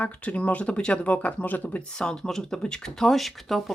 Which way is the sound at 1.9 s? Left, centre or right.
Centre.